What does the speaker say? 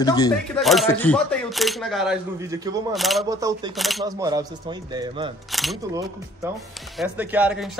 Dá um take da garagem. Olha isso aqui. Bota aí o take na garagem do vídeo aqui, eu vou mandar, vai botar o take como é que nós morávamos, pra vocês terem uma ideia, mano. Muito louco. Então, essa daqui é a área que a gente